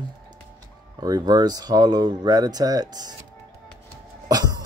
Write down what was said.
A reverse holo Rattata.